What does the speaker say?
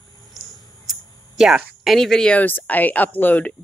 Yeah, any videos I upload